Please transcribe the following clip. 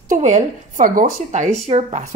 To well phagocytize your pathogen.